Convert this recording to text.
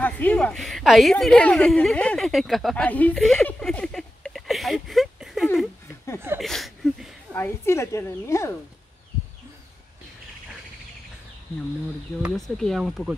Así va. Ahí sí le... Ahí sí. Ahí sí le tiene miedo. Mi amor, yo sé que llevamos poco.